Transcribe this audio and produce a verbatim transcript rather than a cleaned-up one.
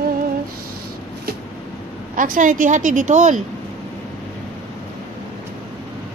Aksan hati-hati di tol.